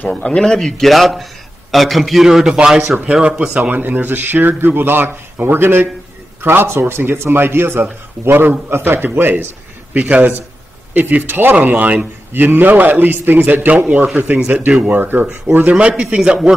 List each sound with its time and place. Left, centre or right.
0.1 s a man's voice: centre; by 15.7 s right
16.2 s a man's voice: centre